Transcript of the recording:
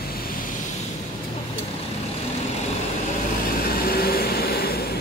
(no speech)